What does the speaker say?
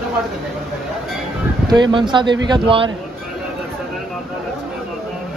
तो ये मनसा देवी का द्वार है।